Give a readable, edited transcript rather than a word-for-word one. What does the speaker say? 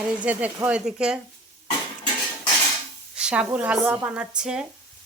আর এই যে দেখো এদিকে সাবুর হালুয়া বানাচ্ছে।